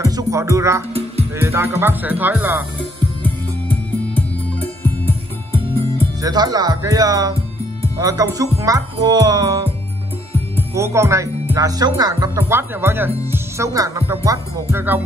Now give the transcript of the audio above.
Sản xuất họ đưa ra. Thì đây các bác sẽ thấy là cái công suất max của con này là 6.500W nha bác nha, 6.500W một cái công.